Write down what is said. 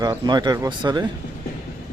রাত 9টার পর ছাড়ে।